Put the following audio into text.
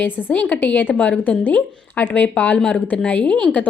వేసేసి ఇంకా టీ అయితే మరుగుతుంది. అటువైపు పాలు మరుగుతున్నాయి. ఇంకా.